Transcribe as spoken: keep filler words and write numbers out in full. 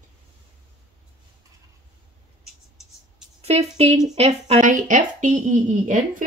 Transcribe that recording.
Fifteen, F I F T E E N.